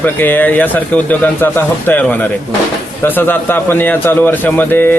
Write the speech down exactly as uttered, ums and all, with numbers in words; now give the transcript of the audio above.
प्रक्रिया यासारख्या उद्योगांचा आता हब तयार होणार आहे. तसंच आता आपण या चालू वर्षामध्ये.